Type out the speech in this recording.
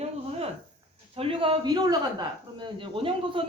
원형도선은 전류가 위로 올라간다. 그러면 이제 원형도선은